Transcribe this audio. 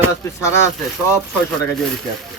Blouse piece ছাড়া আছে, সব 600 টাকা দিয়ে দিচ্ছি আজকে।